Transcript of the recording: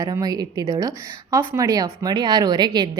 ಇಟ್ಟಿದ್ದವಳು. Of ಮಾಡಿ of ಮಾಡಿ 6:30ಗೆ ಎದ್ದೆ.